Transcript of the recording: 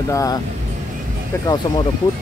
ແຕ່ເກົ່າສະໝໍລະພູ